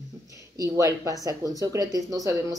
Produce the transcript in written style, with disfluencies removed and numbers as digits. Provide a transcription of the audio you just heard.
Igual pasa con Sócrates, no sabemos.